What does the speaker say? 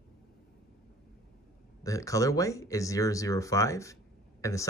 The colorway is 005 and the